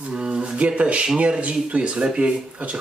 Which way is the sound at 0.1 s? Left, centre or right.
Right.